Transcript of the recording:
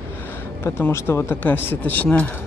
Потому что вот такая сеточная.